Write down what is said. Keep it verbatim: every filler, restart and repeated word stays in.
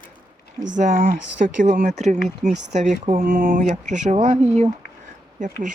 За сто кілометрів від міста, в якому я проживаю. Я проживаю.